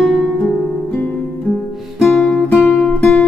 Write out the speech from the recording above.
(no speech)